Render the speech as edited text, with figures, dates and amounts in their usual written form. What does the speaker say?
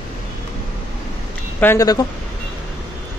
पहन के देखो।